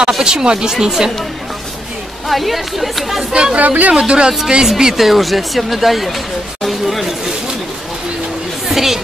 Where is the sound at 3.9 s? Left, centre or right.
Right.